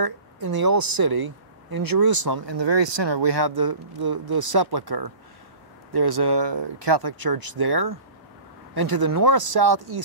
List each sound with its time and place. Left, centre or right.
0.0 s a woman's voice: right